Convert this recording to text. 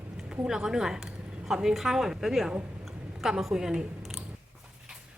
พูดแล้วก็เหนื่อย ขอกินข้าวก่อนแล้วเดี๋ยว กลับมาคุยกันอีก